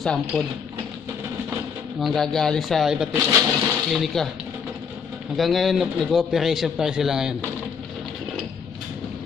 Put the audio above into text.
Sample. Mga gagaling sa iba't ibang klinika. Hanggang ngayon, nag-operation pa rin sila ngayon.